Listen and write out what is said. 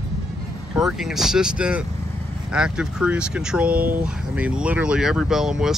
Parking assistant, active cruise control. I mean, literally every bell and whistle.